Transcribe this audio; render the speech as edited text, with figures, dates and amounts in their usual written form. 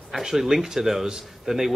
Actually link to those than they would.